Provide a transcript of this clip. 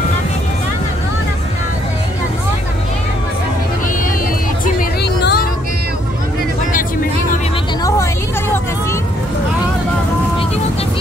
La mexicana no, la de ella no también. Y Chimirrín no. Porque el Chimirrín obviamente no. Joelito dijo que sí. Él dijo que sí.